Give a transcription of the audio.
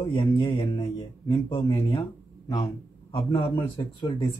MANIA, nymphomania, noun. Abnormal sexual desire.